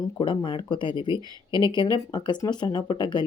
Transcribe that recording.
ಕೂಡ ಮಾಡ್ಕೋತಾ ಇದ್ದೀವಿ. ಏನಕ್ಕೆ ಅಂದರೆ ಅಕಸ್ಮಾತ್ ಸಣ್ಣ ಪುಟ್ಟ.